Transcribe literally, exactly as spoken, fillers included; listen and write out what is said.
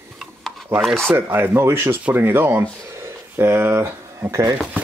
Like I said, I had no issues putting it on. Uh, okay.